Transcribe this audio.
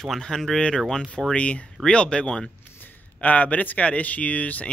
100 or 140, real big one. But it's got issues.